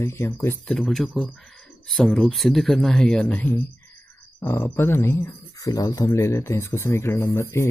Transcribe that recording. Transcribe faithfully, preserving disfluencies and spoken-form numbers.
कि हमको इस त्रिभुजों को समरूप सिद्ध करना है या नहीं, आ, पता नहीं। फिलहाल तो हम ले लेते हैं इसको समीकरण नंबर एक।